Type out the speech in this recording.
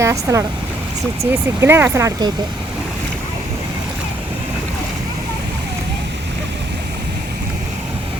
చేస్తున్నాడు. చిచ్చి సిగ్గులేదు అసలు ఆడికైతే.